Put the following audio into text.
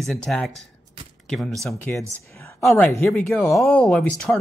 Intact. Give them to some kids. All right, here we go. Oh, and we start